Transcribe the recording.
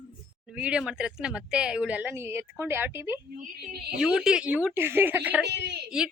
Video ಮಾಡ್ತಿರೋದಕ್ಕೆ ಮತ್ತೆ ಇವಳೆಲ್ಲ ನೀವು ಎತ್ಕೊಂಡು ಯಾವ TV, YouTube. ಈ.